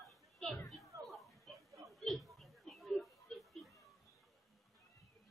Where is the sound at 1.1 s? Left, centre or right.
Centre.